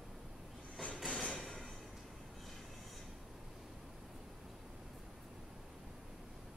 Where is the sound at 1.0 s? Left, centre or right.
Left.